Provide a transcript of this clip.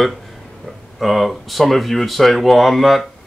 Some of you would say, well, I'm not